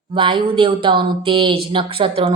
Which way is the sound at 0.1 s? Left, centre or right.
Right.